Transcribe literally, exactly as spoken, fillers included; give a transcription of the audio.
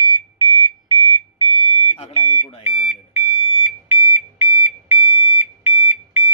అక్కడ అవి కూడా ఐదు.